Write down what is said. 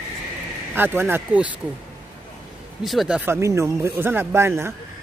Awa toza na Costco. Biso bato ya famille nombre, oza na bana.